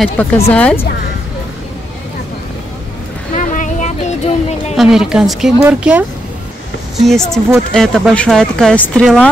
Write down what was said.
Показать. Американские горки. Есть вот эта большая такая стрела.